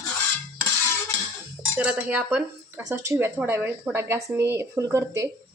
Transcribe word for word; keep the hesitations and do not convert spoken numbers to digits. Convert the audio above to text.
तर आता हे आपण असंच ठेवूया थोडा वेळ. थोडा गॅस मी फुल करते.